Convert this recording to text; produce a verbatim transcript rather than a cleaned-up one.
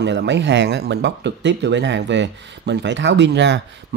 Này là máy hàng á, mình bóc trực tiếp từ bên hàng về, mình phải tháo pin ra.